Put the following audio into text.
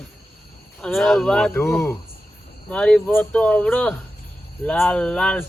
અને લાલ વાત મોઢું. મારી બોતો અવડો લાલ લાલ.